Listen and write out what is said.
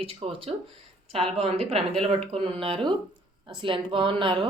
ఇచ్చుకోవచ్చు. చాలా బాగుంది. ప్రమిదలు పట్టుకొని ఉన్నారు. అసలు ఎంత బాగున్నారు.